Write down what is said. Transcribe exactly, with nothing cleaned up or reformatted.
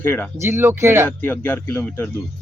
ખેડા. જિલ્લો ખેડા. નડિયાદથી અગિયાર કિલોમીટર દૂર.